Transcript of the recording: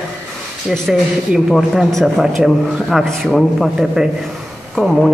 Este important să facem acțiuni, poate pe comune.